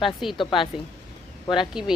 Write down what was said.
Pasito, pasen. Por aquí.